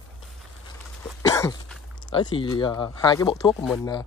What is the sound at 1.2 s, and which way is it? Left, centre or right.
Cough, centre.